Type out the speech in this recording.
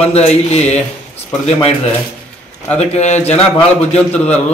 ಬಂದು ಇಲ್ಲಿ ಸ್ಪರ್ಧೆ ಮಾಡಿದ್ರೆ ಅದಕ್ಕೆ ಜನ ಭಾಳ ಬುದ್ಧಿವಂತರಿದಾರು.